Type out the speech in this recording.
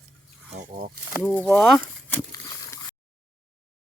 ออกออก ดูบ่